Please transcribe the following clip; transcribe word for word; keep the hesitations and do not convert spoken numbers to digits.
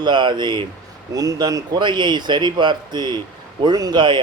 சொல்லாதே. உந்தன் குறையை சரிபார்த்து ஒழுங்காய்.